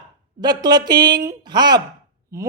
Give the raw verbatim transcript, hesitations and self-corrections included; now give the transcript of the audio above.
The Clothing Hub.